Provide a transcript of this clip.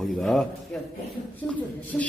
거기다.